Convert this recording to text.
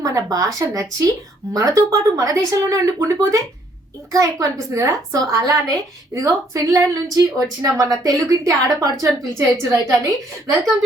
మన భాష నచ్చి మనతో పాటు మన దేశంలోనే ఉండిపోతే ఇంకా ఎక్కువ అనిపిస్తుంది కదా. సో అలానే ఇదిగో ఫిన్లాండ్ నుంచి వచ్చిన మన తెలుగింటి ఆడపడుచు అని పిలిచేయచ్చు రైట్ అని. Welcome.